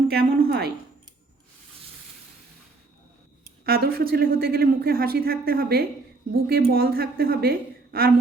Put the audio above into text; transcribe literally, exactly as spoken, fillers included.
কেমন হয়? আদর্শ ছেলে হতে গেলে মুখে হাসি থাকতে হবে, বুকে বল থাকতে হবে আর।